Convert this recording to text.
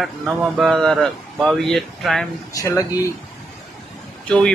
9/2022، ٽائيم 6 لڳي 24.